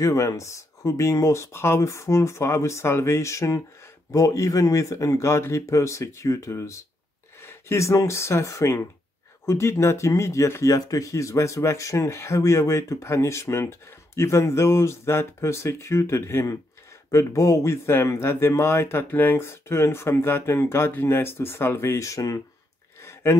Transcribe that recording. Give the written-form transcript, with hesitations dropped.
Endurance, who being most powerful for our salvation, bore even with ungodly persecutors. His long-suffering, who did not immediately after his resurrection hurry away to punishment even those that persecuted him, but bore with them that they might at length turn from that ungodliness to salvation. And